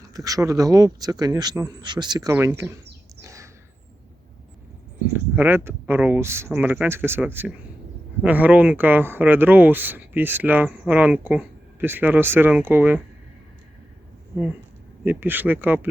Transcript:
Так що Red Globe — це, звісно, щось цікавеньке. Red Rose американської селекції. Гронка Red Rose після ранку, після роси ранкової. І пішли каплі.